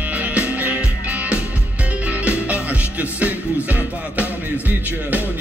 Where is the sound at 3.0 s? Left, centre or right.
Right.